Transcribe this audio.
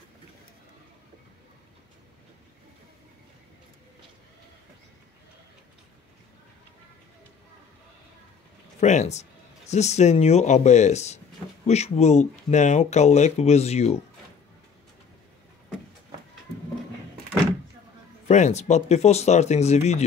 Friends, this is a new ABS, which will now collect with you. Friends, but before starting the video,